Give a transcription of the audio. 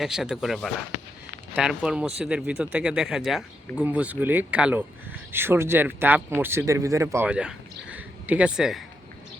একসাথে করে ফেলা। তারপর মসজিদের ভিতর থেকে দেখা যায় গম্বুজগুলি কালো, সূর্যের তাপ মসজিদের ভিতরে পাওয়া যায়, ঠিক আছে।